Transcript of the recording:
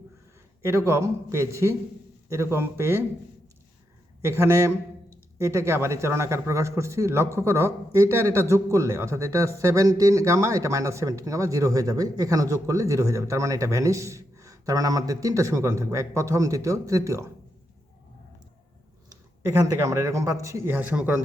এরকম পেয়েছি। এরকম পেয়ে এখানে এটাকে আবার এই চলন আকার প্রকাশ করছি। লক্ষ্য করো, এটার এটা যোগ করলে, অর্থাৎ এটা 17 গামা, এটা -17 গামা, জিরো হয়ে যাবে। এখানেও যোগ করলে জিরো হয়ে যাবে। তার মানে এটা ভ্যানিশ। তার মানে আমাদের তিনটা সমীকরণ থাকবে, এক প্রথম, দ্বিতীয়, তৃতীয়। এখান থেকে আমরা এরকম পাচ্ছি, ইহা সমীকরণ।